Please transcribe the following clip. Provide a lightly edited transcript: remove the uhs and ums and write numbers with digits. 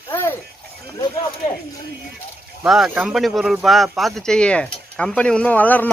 பா கம்பெனி பொருள்பா, பார்த்து செய்ய. கம்பெனி இன்னும் வளரணும்.